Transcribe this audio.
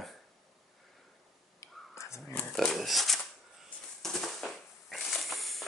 I don't know what that is.